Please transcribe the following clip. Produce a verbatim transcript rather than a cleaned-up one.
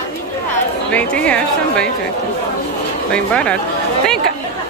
vinte reais também, gente. Bem barato. Tem ca-